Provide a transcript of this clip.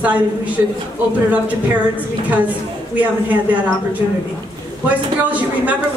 Decided we should open it up to parents because we haven't had that opportunity. Boys and girls, you remember